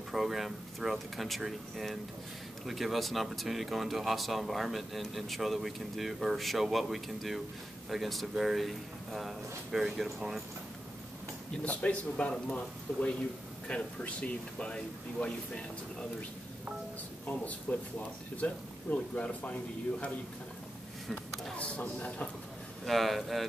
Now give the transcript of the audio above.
Program throughout the country, and it'll give us an opportunity to go into a hostile environment and show that we can do, or show what we can do against a very, very good opponent. In the space of about a month, the way you kind of perceived by BYU fans and others almost flip-flopped. Is that really gratifying to you? How do you kind of sum that up?